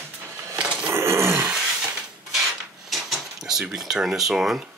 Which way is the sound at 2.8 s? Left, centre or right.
Centre.